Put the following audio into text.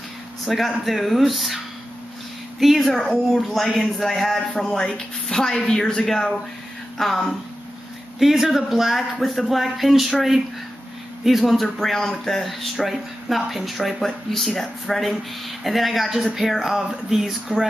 So I got those. These are old leggings that I had from like 5 years ago. These are the black with the black pinstripe. These ones are brown with the stripe, not pinstripe, but you see that threading. And then I got just a pair of these gray.